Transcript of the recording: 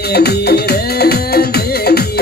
लेगी रे, लेगी।